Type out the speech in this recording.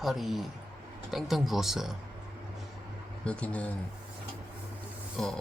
팔이 땡땡 부었어요. 여기는.